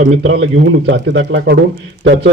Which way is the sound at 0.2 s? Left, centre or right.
Right.